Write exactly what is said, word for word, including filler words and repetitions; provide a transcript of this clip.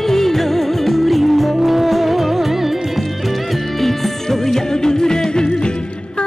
よりもいっそ破れる。